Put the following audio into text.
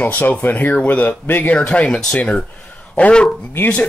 Sofa in here with a big entertainment center, or use it.